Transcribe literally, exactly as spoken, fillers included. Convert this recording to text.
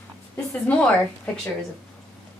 This is more pictures of